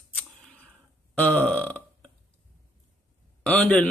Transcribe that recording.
Under.